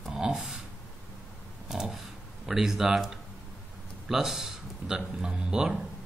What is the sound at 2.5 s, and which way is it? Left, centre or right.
Speech, centre.